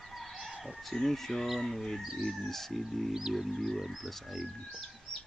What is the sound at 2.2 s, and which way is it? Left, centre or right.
Speech, centre.